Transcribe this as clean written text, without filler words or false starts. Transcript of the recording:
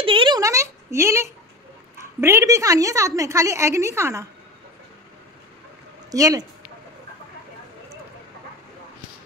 दे रही हूँ ना मैं, ये ले। ब्रेड भी खानी है साथ में, खाली एग नहीं खाना। ये ले।